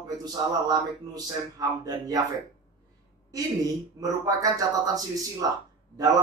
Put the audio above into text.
Metusala, Lamek, Nuh, Sem, Ham, dan Yafet. Ini merupakan catatan silsilah dalam